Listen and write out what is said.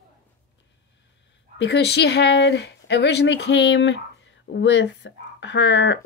Because she had originally came with her